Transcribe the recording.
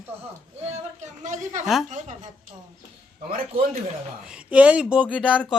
হ্যাঁ, আমারে কোন দিবে না এই বগিটার।